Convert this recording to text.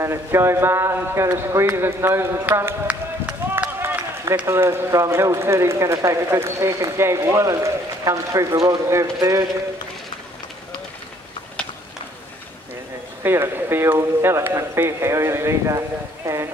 And it's Joe Martin's going to squeeze his nose in front. Nicholas from Hill City is going to take a good second. Jag Willen comes through for well-deserved third. And it's Felix Field, Alec McPhee, the early leader, and